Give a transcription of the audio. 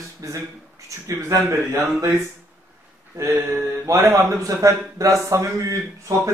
Bizim küçüklüğümüzden beri yanındayız. Muharrem abi de bu sefer biraz samimi bir sohbet.